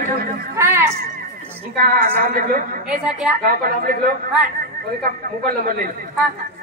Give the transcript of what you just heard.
हाँ। इनका नाम लिख लो। ऐसा क्या? गांव का नाम लिख लो। हाँ। और इनका मोबाइल नंबर ले लो। हाँ।